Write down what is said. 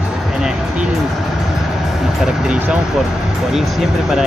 En Stihl nos caracterizamos por ir siempre para